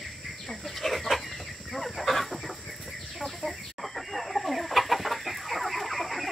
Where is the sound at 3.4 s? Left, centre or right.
Centre.